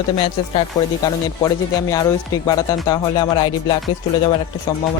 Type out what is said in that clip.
Match start করে দিই, কারণ এরপরে যদি আমি আরও স্ট্রিক বাড়াতাম তাহলে আমার আইডি ব্ল্যাকলিস্ট চলে যাওয়ার একটা সম্ভাবনা।